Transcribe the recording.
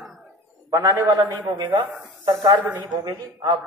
बनाने वाला नहीं भोगेगा, सरकार भी नहीं भोगेगी, आप।